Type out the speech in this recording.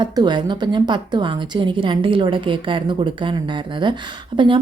10 ആയിരുന്നു. അപ്പം ഞാൻ 10 വാങ്ങിച്ചു. എനിക്ക് 2 കിലോയുടെ കേക്കായിരുന്നു കൊടുക്കാനുണ്ടായിരുന്നത്. അപ്പം ഞാൻ